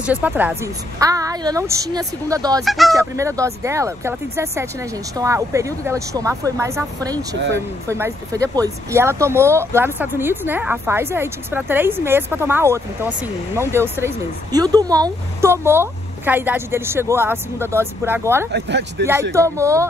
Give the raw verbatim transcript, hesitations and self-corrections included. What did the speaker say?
Dias pra trás, isso. A Ayla não tinha a segunda dose, porque a primeira dose dela, porque ela tem dezessete, né, gente? Então a, o período dela de tomar foi mais à frente, é. foi, foi, mais, foi depois. E ela tomou lá nos Estados Unidos, né, a Pfizer, aí tinha que esperar três meses pra tomar a outra. Então, assim, não deu os três meses. E o Dumont tomou, que a idade dele chegou à segunda dose por agora. A idade dele E aí chegou. Tomou.